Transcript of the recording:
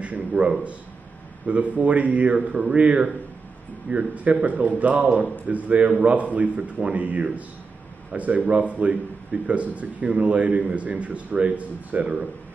Grows. With a 40-year career, your typical dollar is there roughly for 20 years. I say roughly because it's accumulating, there's interest rates, etc.